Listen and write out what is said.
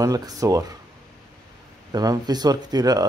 لك الصور. تمام، في صور كتيرة.